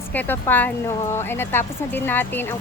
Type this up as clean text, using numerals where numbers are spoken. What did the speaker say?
Kahit paano, ay natapos na din natin ang